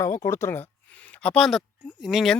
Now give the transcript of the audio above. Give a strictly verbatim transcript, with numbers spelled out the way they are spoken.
கொடுத்துருங்க. அப்போ அந்த நீங்கள்.